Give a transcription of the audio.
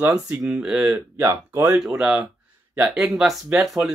Sonstigen ja, Gold oder ja, irgendwas Wertvolles.